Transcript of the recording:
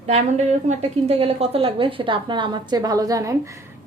ডায়মন্ডের এরকম একটা কিনতে গেলে কত লাগবে সেটা আপনারা আমার চেয়ে ভালো জানেন।